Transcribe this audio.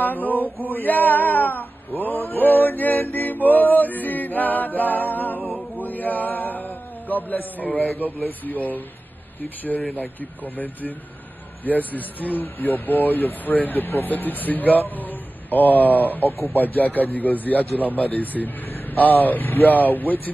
N'ụkwụ ya, onye ndị mmụọ ozi na-ada n'ụkwụ ya. God bless you. All right, God bless you all. Keep sharing and keep commenting. Yes, it's still your boy, your friend, the prophetic singer, Okubajaka Nyigozi Ajula Madesin. We are waiting.